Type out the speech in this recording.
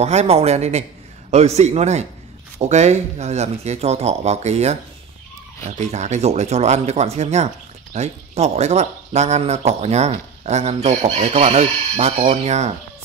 Có hai màu này đây này, hơi xịn luôn này. Ok, bây giờ mình sẽ cho thỏ vào cái giá cái rổ này cho nó ăn cho các bạn xem nhá. Đấy, thỏ đấy các bạn, đang ăn cỏ nha, đang ăn rau cỏ đấy các bạn ơi, ba con nha.